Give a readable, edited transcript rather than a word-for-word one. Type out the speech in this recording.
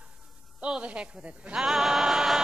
Oh, the heck with it.